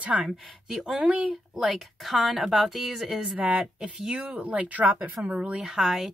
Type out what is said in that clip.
time. The only like con about these is that if you like drop it from a really high